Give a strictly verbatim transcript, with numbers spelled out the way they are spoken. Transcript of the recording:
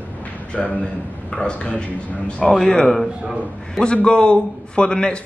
Traveling across countries, you know what I'm saying? Oh yeah. So, What's the goal for the next